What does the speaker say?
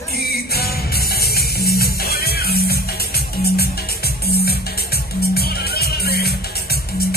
(no speech)